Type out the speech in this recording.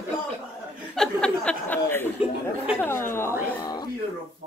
Beautiful.